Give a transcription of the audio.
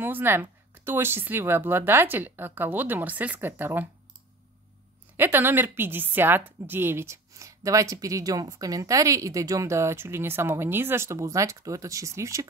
Мы узнаем, кто счастливый обладатель колоды «Марсельское Таро». Это номер 59. Давайте перейдем в комментарии и дойдем до чуть ли не самого низа, чтобы узнать, кто этот счастливчик.